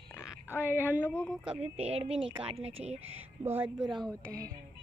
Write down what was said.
और हम लोगों को कभी पेड़ भी नहीं काटना चाहिए, बहुत बुरा होता है।